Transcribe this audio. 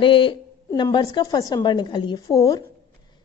Numbers का first number निकालिए, 4।